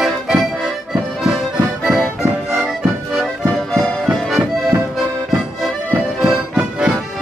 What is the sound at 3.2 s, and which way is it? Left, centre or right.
Music, centre.